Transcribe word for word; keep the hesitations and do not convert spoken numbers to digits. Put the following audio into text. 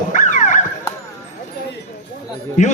U.